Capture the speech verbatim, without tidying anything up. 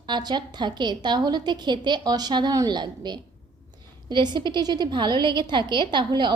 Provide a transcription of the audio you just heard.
আচার থাকে তাহলে তো খেতে অসাধারণ লাগবে। রেসিপিটি যদি ভালো লেগে থাকে তাহলে।